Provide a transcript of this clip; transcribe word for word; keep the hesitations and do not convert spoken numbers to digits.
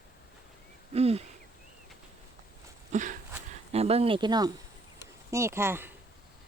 อืม อ่ะเบิ้งนี่พี่น้อง นี่ค่ะ